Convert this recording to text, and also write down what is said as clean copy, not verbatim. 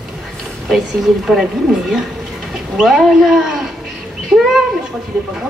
On va essayer de ne pas l'abîmer. Hein. Voilà. Oh, mais je crois qu'il est pas.